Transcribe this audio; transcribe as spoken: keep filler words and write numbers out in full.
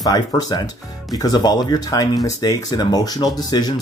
five percent because of all of your timing mistakes and emotional decisions.